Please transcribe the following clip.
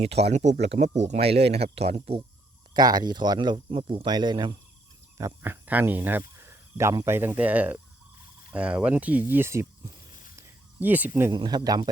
ถอนปุ๊บแล้วก็มาปลูกใหม่เลยนะครับ ถอนปลูกกล้าที่ถอนเรามาปลูกใหม่เลยนะครับ ครับอ่ะทางนี้นะครับดำไปตั้งแต่ วันที่20 21นะครับดำไป